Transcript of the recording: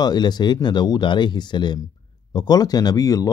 إلى سيدنا داود عليه السلام وقالت: يا نبي الله.